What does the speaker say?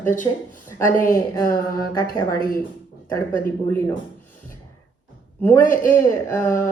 છે અને કાઠિયાવાડી તળપદી બોલીનો મૂળે એ.